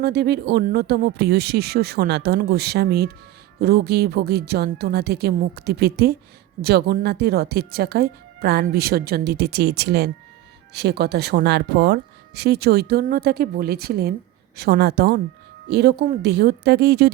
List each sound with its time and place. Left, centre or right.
0.0 s speech: right